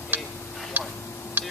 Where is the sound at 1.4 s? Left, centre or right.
Right.